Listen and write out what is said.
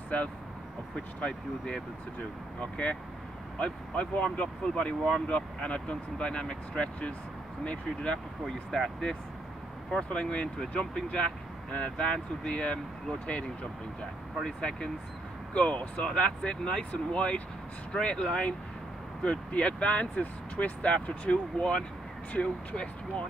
Yourself of which type you'll be able to do, okay? I've warmed up, full body warmed up, and I've done some dynamic stretches, so make sure you do that before you start this. First one, I'm going into a jumping jack, and an advanced will be a rotating jumping jack. 30 seconds, go. So that's it, nice and wide, straight line. The advance is twist after 2, 1, 2, twist, 1,